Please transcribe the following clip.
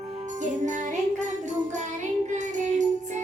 Jedna ręka, druga ręka, ręce.